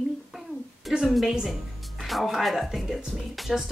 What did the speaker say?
It is amazing how high that thing gets me. Just